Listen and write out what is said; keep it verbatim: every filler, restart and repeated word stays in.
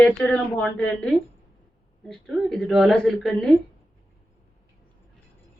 Wear చేయడానికి బాగుంటాయండి. Next ఇది డోలా సిల్క్ అండి.